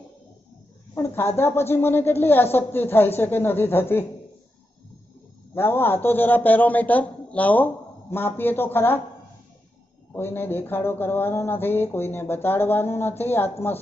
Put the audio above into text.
પણ ખાધા પછી મને કેટલી આસક્તિ થાય છે કે નથી થતી? લાવો આ તો જરા પેરોમીટર લાવો, માપીએ તો ખરા. કોઈને દેખાડો કરવાનો નથી, કોઈને બતાડવાનું નથી. આત્મ.